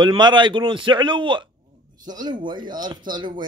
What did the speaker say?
والمرة يقولون سعلوة. سعلوة، اعرف سعلوة.